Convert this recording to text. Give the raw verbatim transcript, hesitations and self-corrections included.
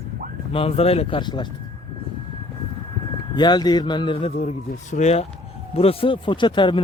Manzarayla karşılaştık. Yel değirmenlerine doğru gidiyoruz. Şuraya, burası Foça Terminali.